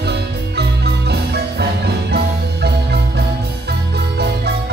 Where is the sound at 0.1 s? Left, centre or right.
Right.